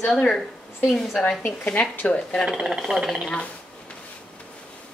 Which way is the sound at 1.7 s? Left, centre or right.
Left.